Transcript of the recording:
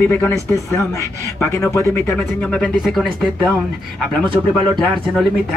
Vive con este son, pa' que no puede imitarme, el Señor me bendice con este don. Hablamos sobre valorarse, no limitar.